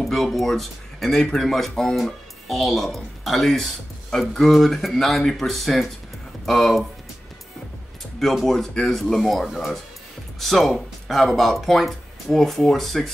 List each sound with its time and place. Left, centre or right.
0.0 s speech: centre
8.2 s speech: centre